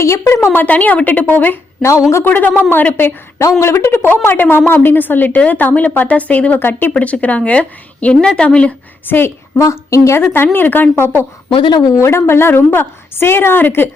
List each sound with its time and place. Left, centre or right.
0.0 s a woman's voice: left
0.5 s a woman's voice: left
3.6 s a woman's voice: left; by 8.7 s centre
9.0 s a woman's voice: left
9.6 s a woman's voice: left
10.3 s a woman's voice: left
11.4 s speech: left
12.0 s a woman's voice: left